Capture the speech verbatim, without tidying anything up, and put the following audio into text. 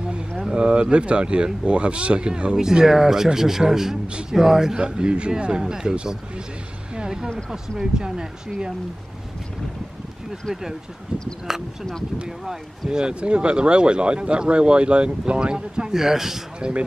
uh, live down here or have second homes, or rental Yes, yes, yes, yes. homes, Right. That usual thing that goes on. Yeah, the girl across the road, Janet, she um, she was widowed just um, soon after we arrived. Yeah, the thing about the railway line, that railway line, line Yes. came in.